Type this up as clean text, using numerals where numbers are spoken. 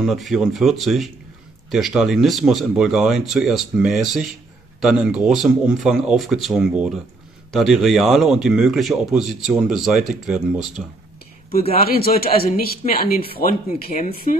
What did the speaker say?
1944 der Stalinismus in Bulgarien zuerst mäßig, dann in großem Umfang aufgezwungen wurde, da die reale und die mögliche Opposition beseitigt werden musste. Bulgarien sollte also nicht mehr an den Fronten kämpfen.